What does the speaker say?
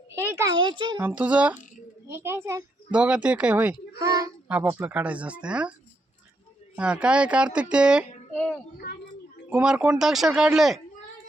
हे काय? आणि तुझं? हे काय सर? दोघात एक आहे होय? आपापलं काढायचं असतं. हा हा, काय कार्तिक ते? कुमार, कोणतं अक्षर काढले?